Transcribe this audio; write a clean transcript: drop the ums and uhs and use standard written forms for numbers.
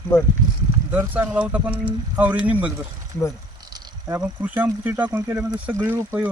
दर चांगला होता, पण आवरेज निम्मच बस. आणि आपण कृषी अमृत टाकून केल्यामध्ये सगळी रोपं.